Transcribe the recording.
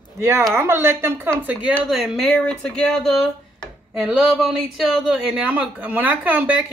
Yeah, I'm gonna let them come together and marry together and love on each other. And then when I come back,